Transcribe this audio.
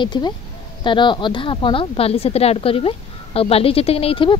ନେଇଥିବେ ତାର ଅଧା ଆପଣ ବାଲି ସେଥିରେ ଆଡ଼୍ କରିବେ। ଆଉ ବାଲି ଯେତିକି ନେଇଥିବେ।